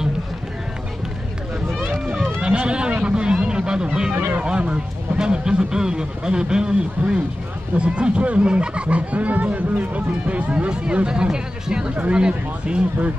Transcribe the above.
Now, not only are the wings limited by the weight of their armor, but by the visibility of it, by the ability to breathe. There's a TK here with a very, very, very open-faced rib helmet. He can breathe and see for